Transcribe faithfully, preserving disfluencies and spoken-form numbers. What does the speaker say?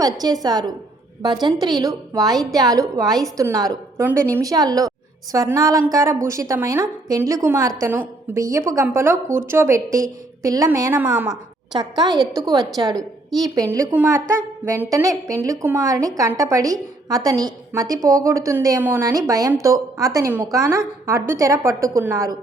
వచ్చేశారు. భజంత్రీలు వాయిద్యాలు వాయిస్తున్నారు. రెండు నిమిషాల్లో స్వర్ణాలంకార భూషితమైన పెండ్లికుమార్తెను బియ్యపు గంపలో కూర్చోబెట్టి పిల్ల మేనమామ చక్కా ఎత్తుకు వచ్చాడు. ఈ పెండ్లికుమార్తె వెంటనే పెండ్లికుమారుని కంటపడి అతని మతి పోగొడుతుందేమోనని భయంతో అతని ముఖాన అడ్డుతెర పట్టుకున్నారు.